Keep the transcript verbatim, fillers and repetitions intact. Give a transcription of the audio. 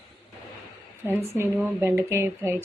Friends, నేను బెండకాయ fry.